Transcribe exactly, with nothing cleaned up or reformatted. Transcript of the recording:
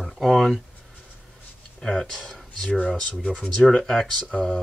On at zero. So we go from zero to x of